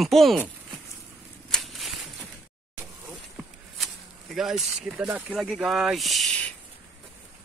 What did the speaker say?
Pung. Oke guys, kita daki lagi guys.